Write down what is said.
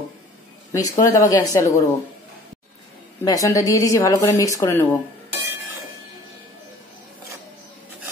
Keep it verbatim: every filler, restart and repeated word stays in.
Mix করে তারপর gas চালু করব। বেসনটা দিয়ে দিয়েছি, ভালো করে মিক্স করে নেব।